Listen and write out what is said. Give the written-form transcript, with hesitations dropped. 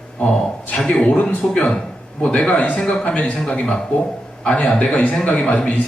자기 옳은 소견, 뭐 내가 이 생각하면 이 생각이 맞고, 아니야, 내가 이 생각이 맞으면 이